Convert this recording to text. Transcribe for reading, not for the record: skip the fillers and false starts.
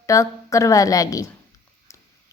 ટક કરવા લાગી.